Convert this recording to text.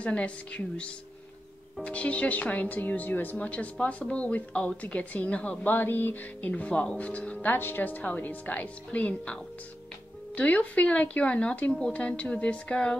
An excuse. She's just trying to use you as much as possible without getting her body involved. That's just how it is, guys, plain out. Do you feel like you are not important to this girl?